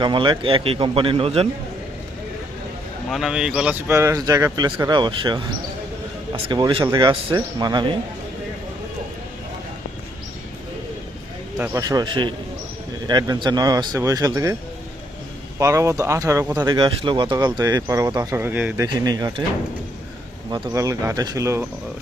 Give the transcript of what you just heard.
কামাল এক একই কোম্পানির নৌযান। মানামি গলাচিপার জায়গায় প্লেস করা, অবশ্য আজকে বরিশাল থেকে আসছে মানামি। তার পাশাপাশি অ্যাডভেঞ্চার 9 আসছে বরিশাল থেকে। পারাবত 18 কোথা থেকে আসলো? গতকাল তো এই পারাবত 18কে দেখিনি ঘাটে। গতকাল ঘাটে ছিল।